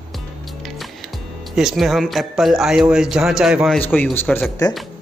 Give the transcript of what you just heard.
इसमें हम Apple iOS जहाँ चाहे वहाँ इसको यूज़ कर सकते हैं।